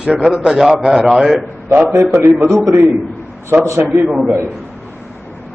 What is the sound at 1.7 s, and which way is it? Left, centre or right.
Speech, right.